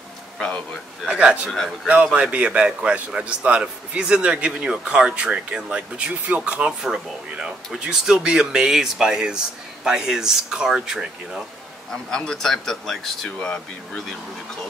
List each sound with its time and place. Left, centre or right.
1.0 s a man's voice: centre
11.9 s a man's voice: centre